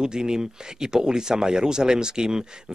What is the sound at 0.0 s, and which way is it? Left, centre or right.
Speech, right.